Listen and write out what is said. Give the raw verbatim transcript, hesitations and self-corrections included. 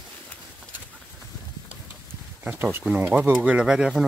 Der står sgu nogle råbukke, eller hvad det er for noget.